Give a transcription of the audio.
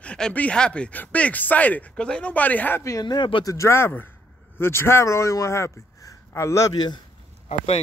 And be happy. Be excited. Because ain't nobody happy in there but the driver. The driver the only one happy. I love you. I thank